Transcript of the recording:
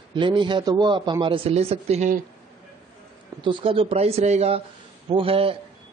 लेनी है तो वो आप हमारे से ले सकते हैं। तो उसका जो प्राइस रहेगा वो है।